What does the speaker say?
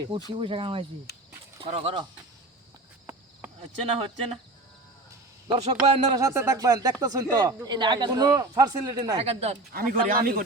কোটি পয়সা কামাইছি। করো করো, হচ্ছে না, হচ্ছে না। দর্শক ভাই, আপনারা সাথে থাকবেন, দেখতেছেন তো কোনো ফ্যাসিলিটি নাই। আমি করি, আমি করি।